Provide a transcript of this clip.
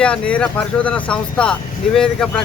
నేర పరిశోధన సంస్థ నివేదిక.